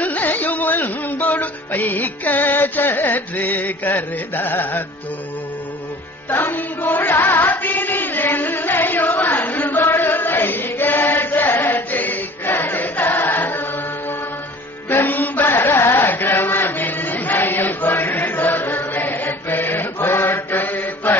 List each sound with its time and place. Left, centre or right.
0.0 s music: left
6.3 s music: left
11.6 s choir: left
14.9 s chant: left